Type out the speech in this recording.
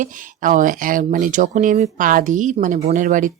মানে যখনই আমি পা দিই, মানে বোনের বাড়ির।